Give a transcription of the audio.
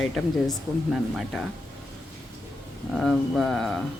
Item చేసుకుంటున్నాను అనమాట.